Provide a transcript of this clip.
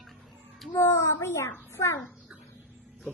บ่ บ่อยากฟัง